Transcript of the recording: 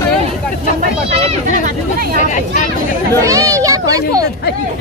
ये देखो।